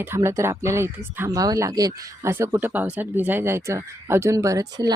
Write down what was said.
थांबलं तर आपल्याला इथेच थांबावं लागेल. असं कुठं पावसात भिजाय जायचं? अजून बरंचसं.